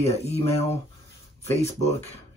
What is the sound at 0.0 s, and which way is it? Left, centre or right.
Speech, left.